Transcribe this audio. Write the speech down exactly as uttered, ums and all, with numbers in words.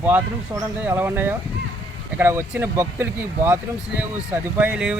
Bathrooms చూడండి ఎలా ఉన్నాయో. ఇక్కడ వచ్చిన భక్తులకి బాత్రూమ్స్ లేవు, సదుపాయాలు లేవు.